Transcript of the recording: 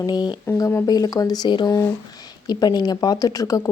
உங்கள் மொபைலுக்கு வந்து சேரும். இப்போ நீங்கள் பார்த்துட்ருக்க.